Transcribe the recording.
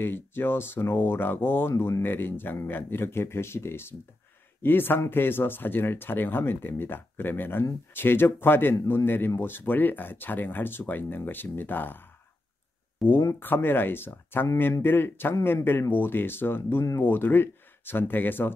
있죠. 스노우라고 눈 내린 장면 이렇게 표시되어 있습니다. 이 상태에서 사진을 촬영하면 됩니다. 그러면은 최적화된 눈 내린 모습을 촬영할 수가 있는 것입니다. 무음 카메라에서 장면별 모드에서 눈 모드를 선택해서.